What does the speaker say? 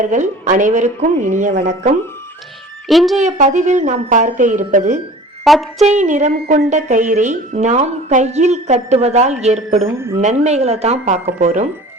அனைவருக்கும் இனிய வணக்கம். இன்றைய பதிவில் நாம் பார்க்க இருப்பது பச்சை நிறம் கொண்ட கயிறை நாம் கையில் கட்டுவதால் ஏற்படும் நன்மைகளை தான் பார்க்க போறோம்.